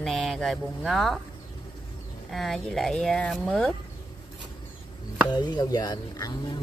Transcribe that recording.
Nè, rồi bùn ngó, với lại mướp. Tơi với rau dền ăn.